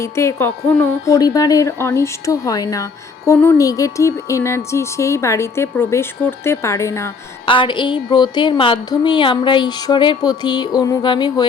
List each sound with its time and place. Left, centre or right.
0.0 s a woman's voice: centre